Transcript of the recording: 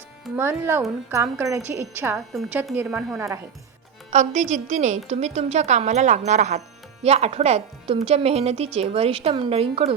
मन लावून काम करण्याची इच्छा तुमच्यात निर्माण होणार आहे. अगदी जिद्दीने तुम्ही तुमच्या कामाला लागणार आहात. या आठवड्यात तुमच्या मेहनतीचे वरिष्ठ मंडळींकडून.